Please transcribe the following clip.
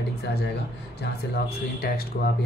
से आ जाएगा, जहाँ से lock screen text को आप।